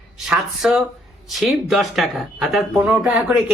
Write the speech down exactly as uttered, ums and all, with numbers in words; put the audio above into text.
সাতশো ছিপ দশ টাকা, অর্থাৎ পনেরো টাকা করে।